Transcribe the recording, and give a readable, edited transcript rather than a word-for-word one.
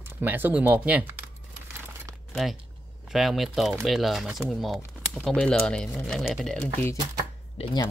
Mã số 11 nha. Đây, Round Metal BL mã số 11. Một con BL này đáng lẽ phải để lên kia chứ, để nhầm.